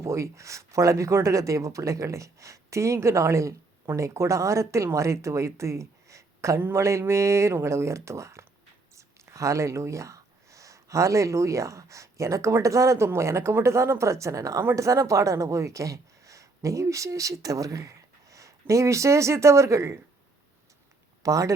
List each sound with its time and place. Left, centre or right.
0.0 s speech: right
21.2 s speech: right